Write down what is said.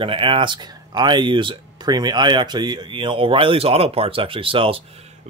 Going to ask. I use premium. I actually, you know, O'Reilly's Auto Parts actually sells